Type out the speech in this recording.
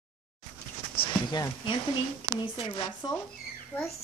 Yes, you can. Anthony, can you say Russell?